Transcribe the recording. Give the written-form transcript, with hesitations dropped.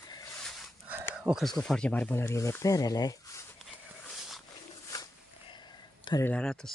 Au crescut foarte mari bălăriile, perele. Perele arată.